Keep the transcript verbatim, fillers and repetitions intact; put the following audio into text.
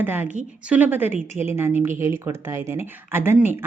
ದಾಗಿ ಸುಲಭದ ರೀತಿಯಲ್ಲಿ ನಾನು ನಿಮಗೆ ಹೇಳಿಕೊಡ್ತಾ ಇದ್ದೇನೆ. ಅದನ್ನೇ.